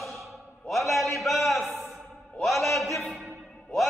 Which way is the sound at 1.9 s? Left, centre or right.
Centre.